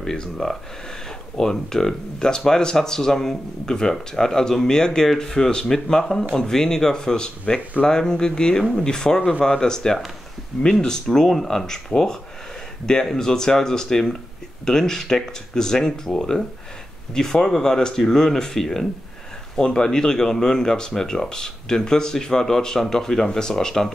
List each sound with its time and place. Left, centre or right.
0.0 s speech: centre